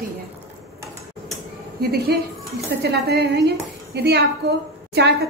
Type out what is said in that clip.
है। ये देखिए, इस तरह चलाते रहेंगे। यदि आपको चाय का